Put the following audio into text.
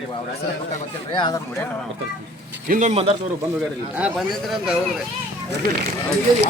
ಅವ್ರ ಹೆಸರು ಪಕ್ಕ ಗೊತ್ತಿಲ್ರಿ, ಆದ್ರ ನೋಡ್ಯಾರ. ಹಿಂದೊಮ್ಮೆ ಬಂದಾರ ತೋರು, ಬಂದು ಹೋಗ್ಯಾರ ಇಲ್ಲಿ. ಬಂದಿದ್ರಂತ, ಹೌದ್ರಿ.